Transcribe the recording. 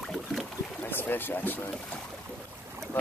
Nice fish, actually.